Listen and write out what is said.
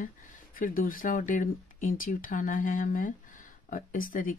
फिर दूसरा और 1.5 इंची उठाना है हमें और इस तरीके।